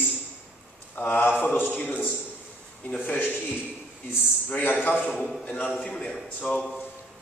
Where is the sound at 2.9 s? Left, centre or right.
Left.